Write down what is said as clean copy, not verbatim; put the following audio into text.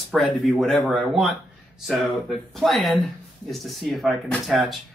Spread to be whatever I want. So the plan is to see if I can attach